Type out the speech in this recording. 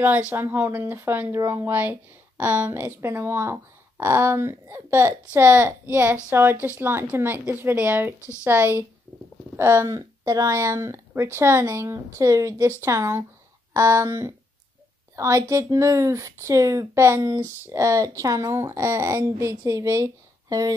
Realise I'm holding the phone the wrong way. It's been a while. Yeah, so I'd just like to make this video to say that I am returning to this channel. I did move to Ben's channel, NBTV, who